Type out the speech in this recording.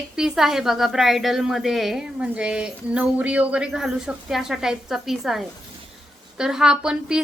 एक पीस आहे बघा ब्रायडलमध्ये, म्हणजे नवरी वगैरे घालू शकते अशा टाईपचा पीस आहे. तर हा पण पीस.